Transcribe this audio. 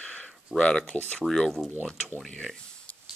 Radical 3 over 128.